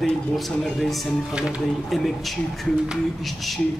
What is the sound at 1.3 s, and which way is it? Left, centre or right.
Speech, centre.